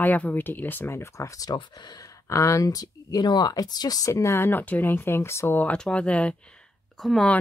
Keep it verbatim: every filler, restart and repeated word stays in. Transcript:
I have a ridiculous amount of craft stuff, and you know, it's just sitting there not doing anything, so I'd rather come on.